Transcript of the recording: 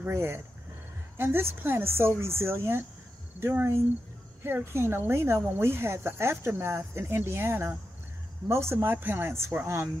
Red. And this plant is so resilient. During Hurricane Alina, when we had the aftermath in Indiana, most of my plants were on